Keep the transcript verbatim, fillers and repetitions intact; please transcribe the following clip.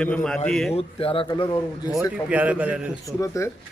में मादी है, बहुत प्यारा कलर और जैसे बहुत ही प्यारा कलर है, खूबसूरत है।